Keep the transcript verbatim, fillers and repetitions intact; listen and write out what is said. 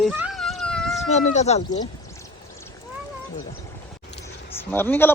स्मरणिका चालते बघा. स्मरणिकाला.